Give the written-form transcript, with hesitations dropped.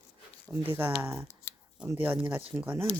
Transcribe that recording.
은비 언니가 준 거는.